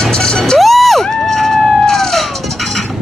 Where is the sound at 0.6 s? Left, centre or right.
Centre.